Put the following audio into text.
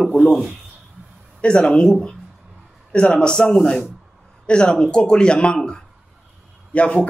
Okolona, ezala nguba, ezala masangu na yo, ezala mokokoli ya manga, ya avocat.